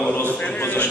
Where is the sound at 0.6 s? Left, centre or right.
Left.